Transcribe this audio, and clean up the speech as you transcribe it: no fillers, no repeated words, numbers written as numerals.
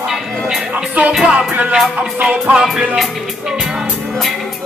I'm so popular, I'm so popular.